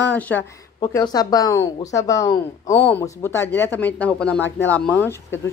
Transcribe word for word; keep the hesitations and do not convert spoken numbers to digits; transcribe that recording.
Mancha, porque o sabão, o sabão Omo, se botar diretamente na roupa na máquina, ela mancha, fica do